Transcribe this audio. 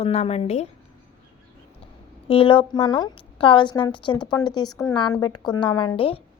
ఉందామండి. ఈలోపు మనం కావలసినంత చింతపండు తీసుకుని నానబెట్టుకుందామండి.